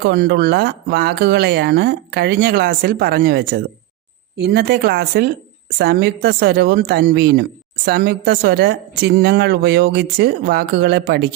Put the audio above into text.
കൊണ്ടുള്ള വാക്കുകളെയാണ് കഴിഞ്ഞ ക്ലാസ്സിൽ പറഞ്ഞു വെച്ചത്. ഇന്നത്തെ ക്ലാസ്സിൽ സംയുക്ത സ്വരവും തൻവീനും, സംയുക്ത സ്വര ചിഹ്നങ്ങൾ ഉപയോഗിച്ച് വാക്കുകളെ പഠിക്കും.